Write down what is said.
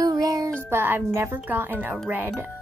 Rares, but I've never gotten a red.